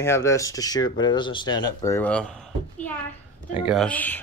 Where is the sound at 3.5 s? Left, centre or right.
Centre.